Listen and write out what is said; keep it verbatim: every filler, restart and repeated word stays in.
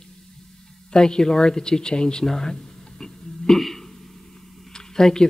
Thank you, Lord, that you change not. Thank you.